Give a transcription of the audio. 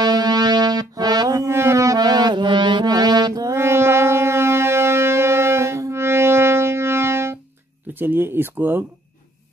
तो चलिए इसको अब।